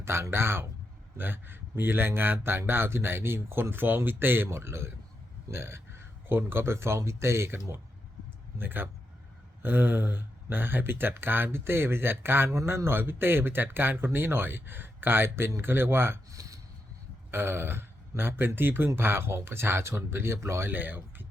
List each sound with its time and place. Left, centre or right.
0.0 s a man's voice: right
8.5 s a man's voice: right
12.5 s a man's voice: right
16.3 s a sound: right
17.3 s a man's voice: right
20.7 s speech: right